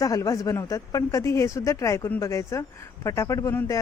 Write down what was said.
हलवाच बनवतात, पण कधी हे सुद्धा ट्राय करून बघायचं, फटाफट बनवून तयार.